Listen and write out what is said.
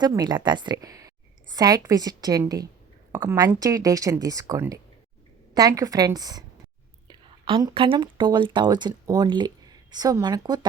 మీ Lathasri. Site visit చేయండి, ఒక మంచి డెసిషన్ తీసుకోండి. Thank you friends. అంకణం 12,000 only. So మనకు.